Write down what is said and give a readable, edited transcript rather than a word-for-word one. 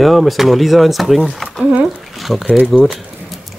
Ja, möchtest du noch Lisa eins bringen? Mhm. Okay, gut.